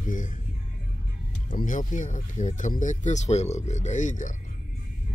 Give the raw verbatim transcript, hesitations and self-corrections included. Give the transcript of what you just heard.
Yeah. I'm helping you out. Okay, come back this way a little bit. There you go.